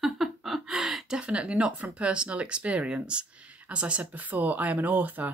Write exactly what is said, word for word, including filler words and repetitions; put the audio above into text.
Definitely not from personal experience. As I said before, I am an author.